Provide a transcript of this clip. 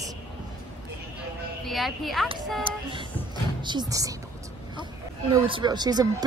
VIP access. She's disabled. Oh. No, it's real. She's a